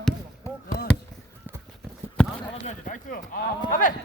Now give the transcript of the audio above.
받아줘야지. 나이스. 아.